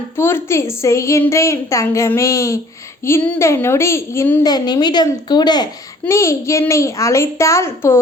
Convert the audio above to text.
பூர்த்தி செய்கின்றேன் தங்கமே. இந்த நொடி, இந்த நிமிடம் கூட நீ என்னை அழைத்தால்.